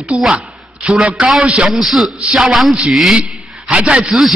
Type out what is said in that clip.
都啊，除了高雄市消防局还在执行。